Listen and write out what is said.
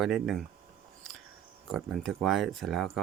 ว้นิดหนึ่ง กดบันทึกไว้เสร็จแล้วก็